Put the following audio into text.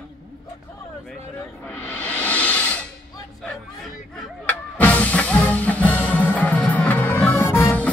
The car is ready. Let's get ready to